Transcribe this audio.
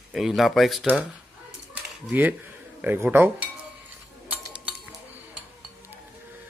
এই নাপা এক্সট্রা দিয়ে ঘোটাও।